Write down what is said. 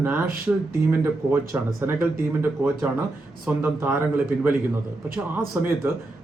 National ടീമിന്റെ കോച്ചാണ്, Senegal ടീമിന്റെ കോച്ചാണ് സ്വന്തം താരങ്ങളെ പിൻവലിക്കുന്നത്. പക്ഷെ ആ സമയത്ത്